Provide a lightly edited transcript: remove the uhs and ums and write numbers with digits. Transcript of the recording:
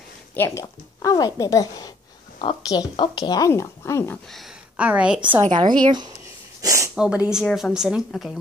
There we go. All right, baby. Okay, I know. All right, so I got her here. A little bit easier if I'm sitting. Okay.